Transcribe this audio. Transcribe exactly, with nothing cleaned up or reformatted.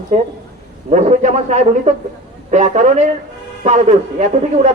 মোর্শেদ জামান সাহেব উনি তো ব্যাকরণের পারদর্শী, এতটুকু ওরা।